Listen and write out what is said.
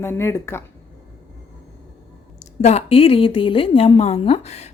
തന്നെ എടുക്കാം. ദാ ഈ രീതിയിൽ ഞാൻ മാങ്ങ